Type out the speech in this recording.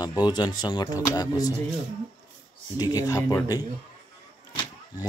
बहुजन सङ्गठक आएको छ, डिके खापर्डे।